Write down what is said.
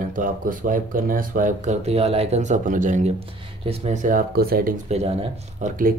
तो आपको स्वाइप करना है, स्वाइप करते ही all icons open हो जाएंगे, जिसमें से आपको सेटिंग्स पे जाना है और क्लिक।